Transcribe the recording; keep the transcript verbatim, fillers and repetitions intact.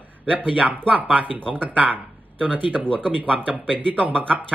และพยายามขว้างปาสิ่งของต่างๆเจ้าหน้าที่ตำรวจก็มีความจำเป็นที่ต้องบังคับใช้